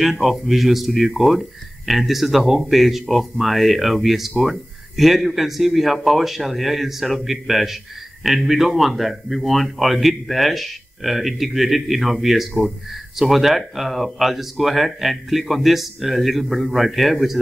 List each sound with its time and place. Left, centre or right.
0.0 s a man's voice: centre